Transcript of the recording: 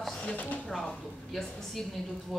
Святу правду, я спосібний до творення.